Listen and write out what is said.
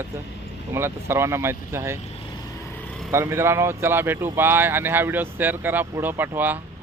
तुम्हाला तर सर्वांना माहितीच आहे. तर मित्रांनो, चला भेटू, बाय. आणि हा व्हिडिओ शेअर करा, पुढं पाठवा.